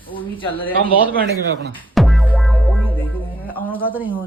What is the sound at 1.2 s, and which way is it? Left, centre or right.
Speech, right.